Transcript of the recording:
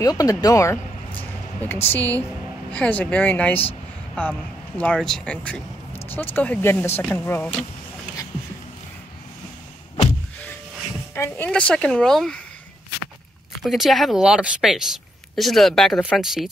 We open the door, we can see it has a very nice large entry. So let's go ahead and get in the second row. And in the second row, we can see I have a lot of space. This is the back of the front seat.